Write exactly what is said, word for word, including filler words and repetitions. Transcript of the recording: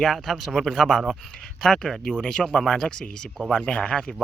ยะถ้าสมมติเป็นข้าวบาวเนาะถ้าเกิดอยู่ในช่วงประมาณสัก สี่สิบ กว่าวันไปหา ห้าสิบ